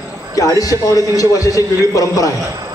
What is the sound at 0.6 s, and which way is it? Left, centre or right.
A man's voice, left.